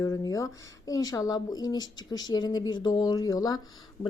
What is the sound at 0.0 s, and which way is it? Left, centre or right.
A woman's voice, centre.